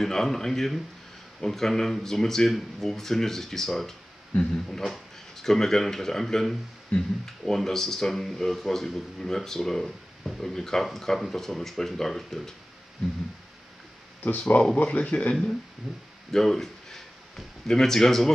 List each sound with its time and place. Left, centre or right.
0.0 s speech: centre
4.3 s speech: left
4.6 s speech: centre
14.8 s speech: left
15.8 s speech: centre
16.3 s a sound: centre
17.6 s speech: centre